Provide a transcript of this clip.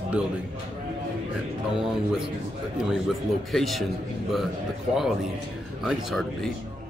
Building, along with, I mean, with location, but the quality, I think it's hard to beat.